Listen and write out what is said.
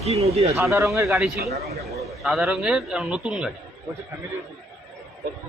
কি নদী আছে? সাদা রঙের গাড়ি ছিল, সাদা রঙের এবং নতুন গাড়ি।